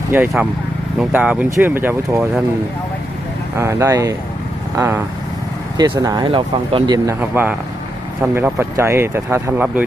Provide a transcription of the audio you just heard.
ยายธรรมหลวงตาบุญชื่นประจาพุทโธท่าน ได้ เทศนาให้เราฟังตอนเย็นนะครับ ว่า ท่านไม่รับปัจจัย แต่ถ้าท่านรับโดย